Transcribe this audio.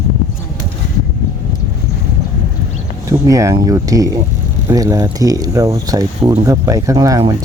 ทุกอย่างอยู่ที่เวลาที่เราใส่ปูนเข้าไปข้างล่างมัน